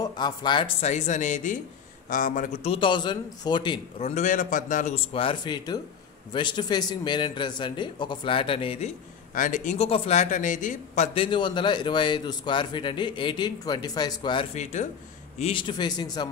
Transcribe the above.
ఆ flat size అనేది మనకు 2014 square feet, west facing main entrance అండి ఒక ఫ్లాట్ అనేది. అండ్ ఇంకొక ఫ్లాట్ అనేది 1825 స్క్వేర్ ఫీట్ అండి, 1825 square feet, east facing.